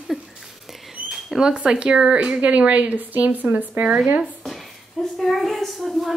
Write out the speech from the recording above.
It looks like you're getting ready to steam some asparagus. Asparagus with